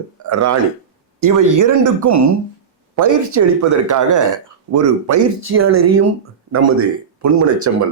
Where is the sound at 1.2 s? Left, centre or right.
Right.